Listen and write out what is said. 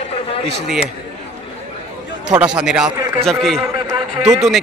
इसलिए थोड़ा सा निराश, जबकि दूधू ने।